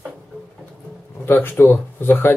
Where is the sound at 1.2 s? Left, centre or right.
Left.